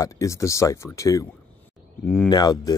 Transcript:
Is the Cypher 2. Now this.